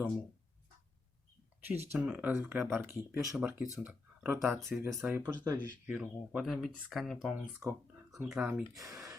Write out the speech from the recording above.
Domu. Czyli zaczynamy jak zwykle barki. Pierwsze barki są tak: rotacje, dwie serie po 40 ruchów, potem wyciskanie wąsko z hantlami.